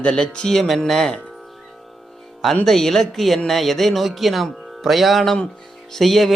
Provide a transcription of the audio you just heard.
அந்த லட்சியம் என்ன, அந்த இலக்கு என்ன, எதை நோக்கி நாம் பிரயாணம் செய்ய.